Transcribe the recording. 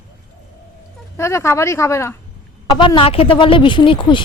খাবারই খাবে না। আবার না খেতে পারলে ভীষণই খুশি।